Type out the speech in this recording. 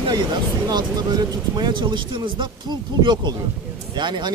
Da suyun altında böyle tutmaya çalıştığınızda pul pul yok oluyor. Yani hani.